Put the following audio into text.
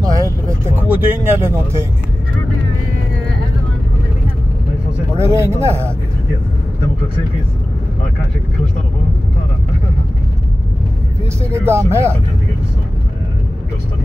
Nå helvete, kodynga eller någonting. Tror du Erdogan kommer vinna? Men vi får se. Har det regnat här? I Turkiet. Demokrati finns. Ja, kanske Kılıçdaroğlu tar den. Finns det inget damm här? En del som röstar.